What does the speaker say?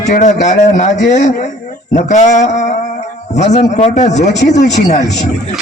ચેડે ગાળે નાજે નકા વજન કોટે જોશી જોશી નાલશી.